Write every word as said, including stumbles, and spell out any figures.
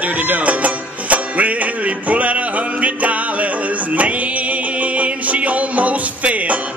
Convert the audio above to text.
Dirty dog. Well, he pulled out a hundred dollars, man, she almost fell.